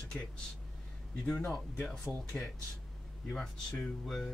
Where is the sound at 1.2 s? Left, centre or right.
Centre.